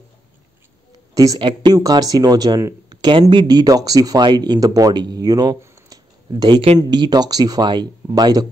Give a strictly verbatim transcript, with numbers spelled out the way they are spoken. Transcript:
This active carcinogen can be detoxified in the body. You know, they can detoxify by the